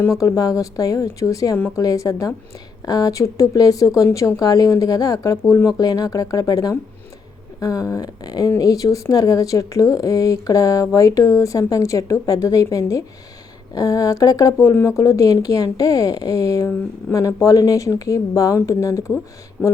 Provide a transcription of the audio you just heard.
మొక్కలు బాగా వస్తాయో చూసి ఆ మొక్కలు వేసేద్దాం. చుట్టూ ప్లేస్ కొంచెం ఖాళీ ఉంది కదా, అక్కడ పూల మొక్కలైనా అక్కడక్కడ పెడదాం. ఈ చూస్తున్నారు కదా చెట్లు, ఇక్కడ వైట్ సంపంగి చెట్టు పెద్దదైపోయింది. అక్కడక్కడ పూల మొక్కలు దేనికి అంటే మన పాలినేషన్కి బాగుంటుంది అందుకు.